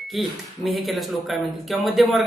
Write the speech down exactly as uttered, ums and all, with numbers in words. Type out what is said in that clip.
की मी हे केल्यास लोक काय म्हणतील, किंवा मध्यम वर्ग.